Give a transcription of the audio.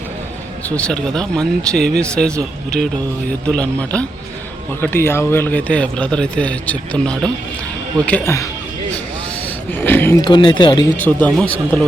చూశారు కదా, మంచి heavy size breed ఎద్దులు అనమాట. 1,50,000కి అయితే బ్రదర్ అయితే చెప్తున్నాడు. ఓకే, ఇంకొన్ని అయితే అడిగి చూద్దాము సంతలో.